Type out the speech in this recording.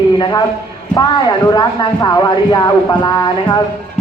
นะครับ ป้ายอนุรักษ์นางสาวอาริยาอุปลานะครับ